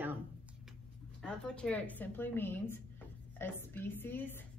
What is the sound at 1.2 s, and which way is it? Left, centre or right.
A woman's voice, centre.